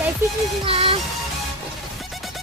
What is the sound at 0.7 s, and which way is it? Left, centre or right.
Music, centre.